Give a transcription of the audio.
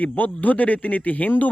বৌদ্ধদের রীতিনীতি, হিন্দু।